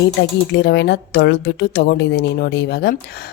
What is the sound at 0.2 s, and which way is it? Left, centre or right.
Speech, left.